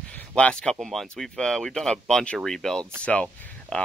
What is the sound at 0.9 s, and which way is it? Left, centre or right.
Speech, centre.